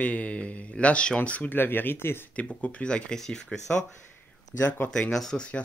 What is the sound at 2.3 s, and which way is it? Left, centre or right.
Speech, left.